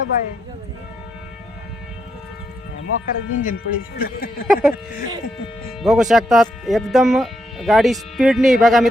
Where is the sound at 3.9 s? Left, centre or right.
Left.